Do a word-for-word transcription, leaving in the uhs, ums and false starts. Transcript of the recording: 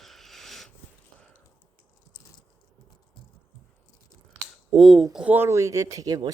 오, 코어로이드 되게 멋.